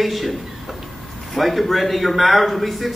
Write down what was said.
Mike and Brittany, your marriage will be